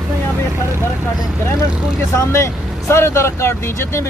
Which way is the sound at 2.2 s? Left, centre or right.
Left.